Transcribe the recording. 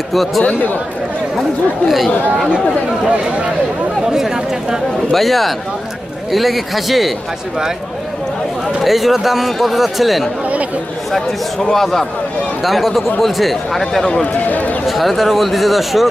দেখতে পাচ্ছেন। এই ভাইজান, এগুলা কি খাসি? খাসি ভাই। এই জোড়ার দাম কত যাচ্ছিলেন? 16,000। দাম কত বলছে? 13.5 বলতেছে। 13.5 বলতেছে দর্শক।